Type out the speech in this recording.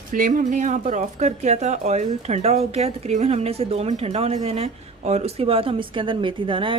Flame हमने यहाँ पर ऑफ कर दिया था। ऑयल ठंडा हो गया, तकरीबन हमने इसे 2 मिनट ठंडा होने देना है और उसके बाद हम इसके अंदर मेथी दाना।